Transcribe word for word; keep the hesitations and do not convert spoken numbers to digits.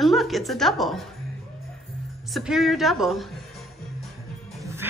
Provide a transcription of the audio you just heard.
And look, it's a double. Superior double.